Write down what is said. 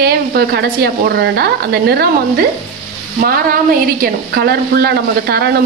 ஏன் இப்போ கடைசியாக போடுறேன்னா அந்த நிறம் வந்து மாறாமல் இருக்கணும், கலர்ஃபுல்லாக நமக்கு தரணும்.